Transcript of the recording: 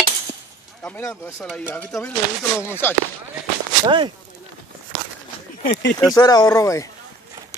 Caminando, esa es la idea. ¿Viste los muchachos? ¿Eh? Eso era jorrón ahí.